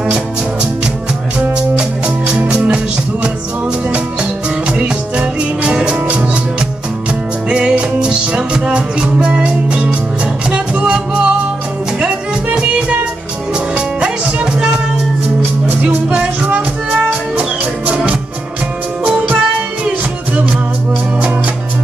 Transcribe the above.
Nas tuas ondas cristalinas, deixa-me dar-te um beijo na tua boca de menina. Deixa-me dar-te um beijo ao teu, um beijo de mágoa.